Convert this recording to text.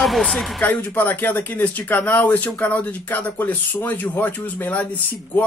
Você que caiu de paraquedas aqui neste canal, este é um canal dedicado a coleções de Hot Wheels Mainline. Se gosta